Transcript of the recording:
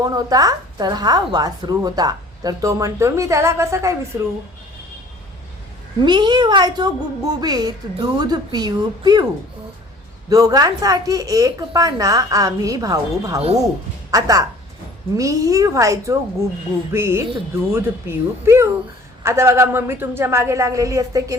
कोण होता? तर हा वासरू होता. तर तो म्हणतो, मी त्याला कसं काय विसरू? मीही व्हायचो गुबगुबीत दूध पिऊ पिऊ, दोघांसाठी एक पाना आम्ही भाऊ भाऊ. आता मीही व्हायचो गुबगुबीत दूध पिऊ पिऊ. आता बघा, मम्मी तुमच्या मागे लागलेली असते की.